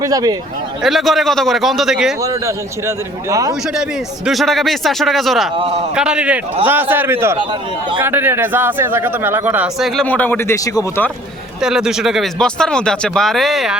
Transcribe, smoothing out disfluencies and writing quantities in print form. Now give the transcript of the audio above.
যাবে। এগুলো করে কত করে কত থেকে? 200 টাকা পিস, 400 টাকা জোড়া। কাটারি রেট যা আছে এর ভিতর, কাটারি রেটে যা আছে। এ জায়গা তো মেলা কটা আছে। এগুলো মোটামুটি দেশি কবুতর, তাহলে 200 টাকা পিস। বস্তার মধ্যে আছে বারে।